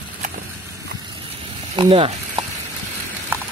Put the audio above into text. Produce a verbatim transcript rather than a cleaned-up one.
Nah.